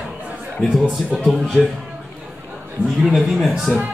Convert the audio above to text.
Je to vlastně o tom, že nikdo nevíme, jak se